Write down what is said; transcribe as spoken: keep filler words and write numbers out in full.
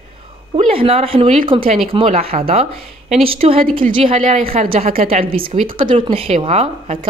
ولا هنا راح نوري لكم تانيك ملاحظة، يعني شفتوا هذيك الجهة اللي راهي خارجه هكا تاع البسكويت تقدروا تنحيوها هكا.